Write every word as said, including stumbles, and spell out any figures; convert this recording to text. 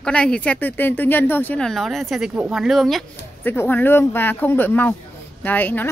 Con này thì xe tư tên tư nhân thôi chứ là nó là xe dịch vụ hoàn lương nhé. Dịch vụ hoàn lương và không đổi màu. Đấy, nó là.